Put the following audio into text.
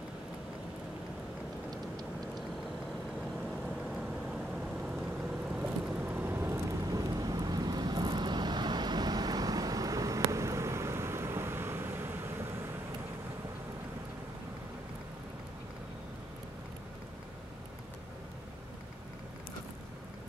(no speech)